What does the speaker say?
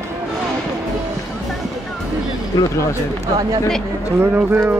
일로 들어가세요. 안녕하세요. 잘 다녀오세요.